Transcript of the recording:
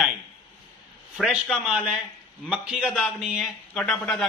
Fresh का माल है, मक्खी का दाग नहीं है, कटा फटा दाग।